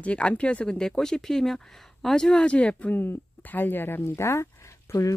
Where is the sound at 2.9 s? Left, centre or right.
Left.